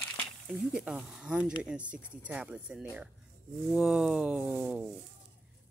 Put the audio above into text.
And you get 160 tablets in there. Whoa.